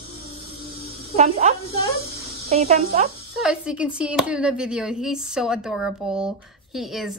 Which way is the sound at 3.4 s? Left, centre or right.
Centre.